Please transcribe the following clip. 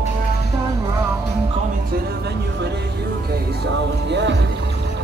Round and round, coming to the venue for the UK sound, yeah.